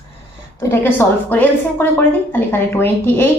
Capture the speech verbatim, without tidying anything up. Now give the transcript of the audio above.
তো এটাকে সলভ করে এলসিএম করে করে দিই। তাহলে এখানে টোয়েন্টি এইট।